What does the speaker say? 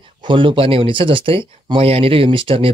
खोल्नुपर्ने हुनेछ। जस्तै म यहाँनिर यो मिस्टर।